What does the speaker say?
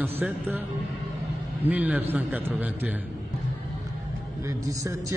7 1981. Le 17e.